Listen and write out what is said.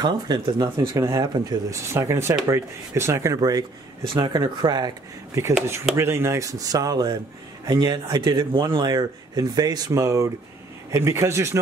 Confident that nothing's going to happen to this. It's not going to separate, it's not going to break, it's not going to crack, because it's really nice and solid. And yet I did it one layer in vase mode, and because there's no